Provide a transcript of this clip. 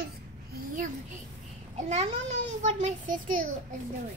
And I don't know what my sister is doing.